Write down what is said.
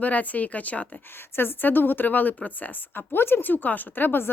Береться її качати. Це довготривалий процес. А потім цю кашу треба.